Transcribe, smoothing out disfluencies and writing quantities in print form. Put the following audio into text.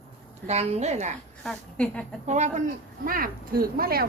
ดังเลยล่ะ คัก เพราะว่าเพิ่นมาถืกมาแล้ว